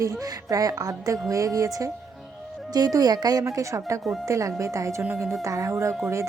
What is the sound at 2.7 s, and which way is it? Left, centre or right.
Speech, right.